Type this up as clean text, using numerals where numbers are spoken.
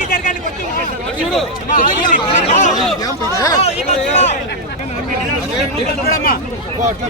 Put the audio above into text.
చూడమ్మా.